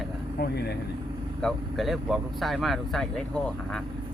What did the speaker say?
เฮาเฮ็ดไงนี่ ก็เลยบอกลูกชายมา ลูกชายก็เลยโทรหา